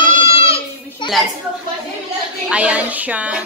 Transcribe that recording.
Ayan siya.